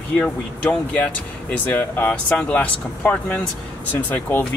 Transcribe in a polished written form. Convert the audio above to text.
Here we don't get is a sunglass compartment. Seems like all